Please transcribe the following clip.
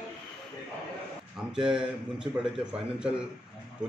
आमचे मुन्सिपालिटीचे फायनान्शियल.